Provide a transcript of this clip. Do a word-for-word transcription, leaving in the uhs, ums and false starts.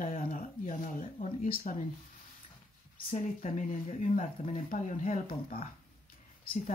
Aikajanalle on islamin selittäminen ja ymmärtäminen paljon helpompaa. Sitä.